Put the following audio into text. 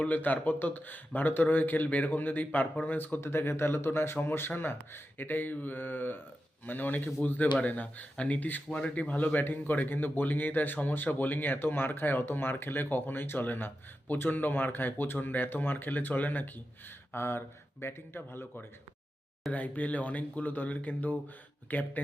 করলে তারপর তো ভারতের হয়ে খেলবে। এরকম যদি পারফরমেন্স করতে থাকে তাহলে তো না সমস্যা না? এটাই মানে অনেকে বুঝতে পারে না। আর নীতিশ কুমার রেড্ডি ভালো ব্যাটিং করে, কিন্তু বোলিংয়েই তার সমস্যা। বোলিংয়ে এত মার খায়, অত মার খেলে কখনোই চলে না। প্রচণ্ড মার খায়, প্রচণ্ড, এত মার খেলে চলে নাকি? আর ব্যাটিংটা ভালো করে। আইপিএলে অনেকগুলো দলের কিন্তু ক্যাপ্টেন।